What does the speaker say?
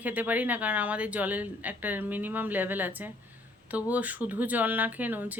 খেতে পারি না, কারণ আমাদের জলের একটা মিনিমাম লেভেল আছে। তবুও শুধু জল না খেয়ে নুন।